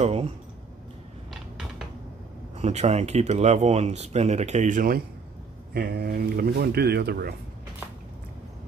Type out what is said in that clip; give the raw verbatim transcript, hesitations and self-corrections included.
So I'm gonna try and keep it level and spin it occasionally. And let me go and do the other rail.